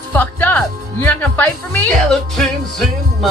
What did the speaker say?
Fucked up. You're not gonna fight for me? Skeletons in my